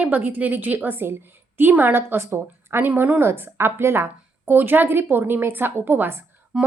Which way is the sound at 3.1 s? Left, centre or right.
Right.